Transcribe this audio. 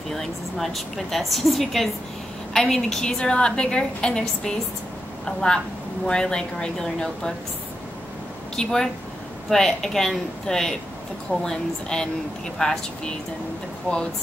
Feelings as much, but that's just because, I mean, the keys are a lot bigger and they're spaced a lot more like a regular notebook's keyboard. But again, the colons and the apostrophes and the quotes.